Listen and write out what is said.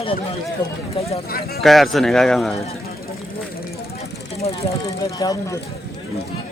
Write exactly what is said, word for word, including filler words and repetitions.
काय अडचण आहे? काय काय? तुम्हाला ते आणून देतो.